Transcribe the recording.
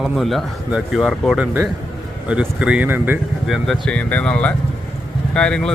ഒന്നുമില്ല. ഇതാ QR code ഉണ്ട്, ഒരു സ്ക്രീൻ ഉണ്ട്, ഇതെന്താ ചെയ്യേണ്ടതെന്നുള്ള കാര്യങ്ങൾ.